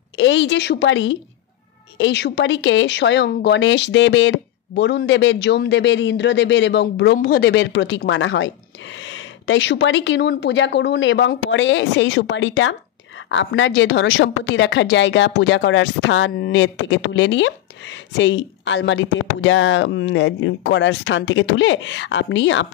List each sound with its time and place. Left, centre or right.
0.2 s speech: left